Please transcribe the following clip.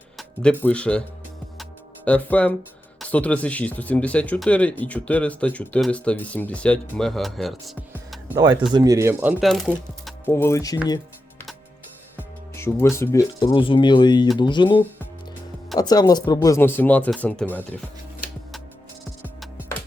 Де пише FM 136 174 і 400 480 МГц. Давайте заміряємо антенку по величині, щоб ви собі розуміли її довжину. А це в нас приблизно 17 см.